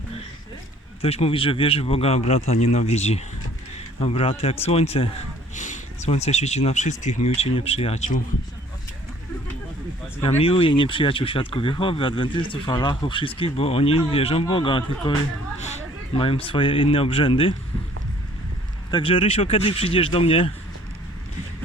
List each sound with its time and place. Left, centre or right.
1.0 s speech: centre
10.2 s speech: centre
18.9 s speech: centre